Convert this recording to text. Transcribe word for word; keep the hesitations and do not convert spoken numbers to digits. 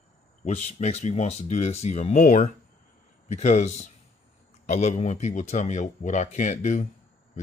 Which makes me want to do this even more, because I love it when people tell me what I can't do.